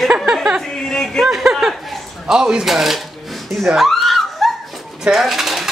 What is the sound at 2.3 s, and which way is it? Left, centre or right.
Speech, centre.